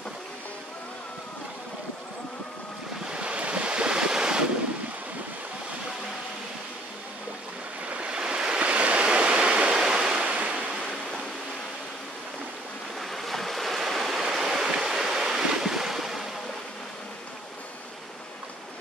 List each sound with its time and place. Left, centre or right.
3.1 s waves: right
8.0 s waves: right
8.5 s waves: right
13.0 s waves: centre
14.2 s waves: centre